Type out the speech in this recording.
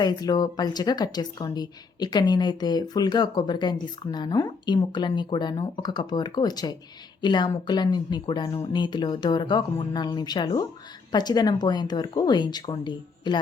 సైజులో పల్చగా కట్ చేసుకోండి. ఇక్కడ నేనైతే ఫుల్గా ఒక కొబ్బరికాయని తీసుకున్నాను. ఈ ముక్కలన్నీ కూడాను ఒక కప్పు వరకు వచ్చాయి. ఇలా ముక్కలన్నింటినీ కూడాను నేతిలో దోరగా ఒక 3-4 నిమిషాలు పచ్చిదనం పోయేంత వరకు వేయించుకోండి. ఇలా.